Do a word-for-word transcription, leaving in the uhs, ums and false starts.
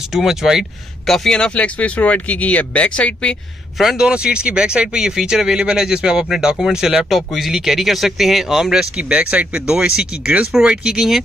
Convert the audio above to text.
Too much wide, काफी enough leg space provide की गई है बैक साइड पे। फ्रंट दोनों सीट्स की बैक साइड पे ये फीचर अवेलेबल है जिसमें आप अपने डॉक्यूमेंट्स या लैपटॉप को इजीली कैरी कर सकते हैं। आर्म रेस्ट की बैक साइड पे दो एसी की ग्रिल्स प्रोवाइड की गई हैं।